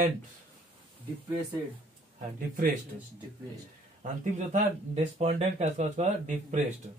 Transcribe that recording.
डिप्रेसेड। हाँ, डिप्रेस्ड। अंतिम जो था डिस्पोंडेंट का, उसका डिप्रेस्ड।